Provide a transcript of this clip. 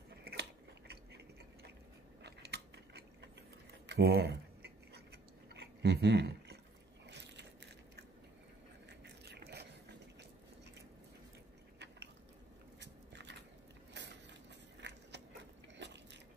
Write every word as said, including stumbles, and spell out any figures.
와, 음.